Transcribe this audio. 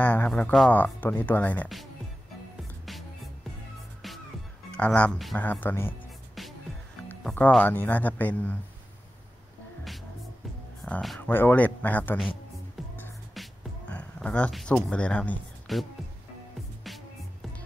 นะครับ แล้วก็ตัวนี้ตัวอะไรเนี่ย อารัมนะครับตัวนี้ แล้วก็อันนี้น่าจะเป็น ไวโอเลตนะครับตัวนี้ แล้วก็สุ่มไปเลยนะครับนี่ปึ๊บ